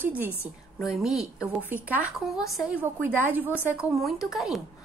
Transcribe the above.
Disse: Noemi, eu vou ficar com você e vou cuidar de você com muito carinho.